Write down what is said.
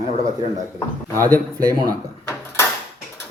ഇവിടെ പത്തിരി ഉണ്ടാക്കല്. ആദ്യം ഫ്ലെയിം ഓൺ ആക്കാം.